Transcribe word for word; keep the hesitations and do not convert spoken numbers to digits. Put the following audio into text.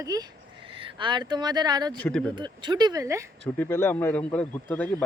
আর তোমাদের আরো ছুটি পেলে। নতুন- ছুটি পেলে ছুটি পেলে আমরা এরকম করে ঘুরতে থাকি।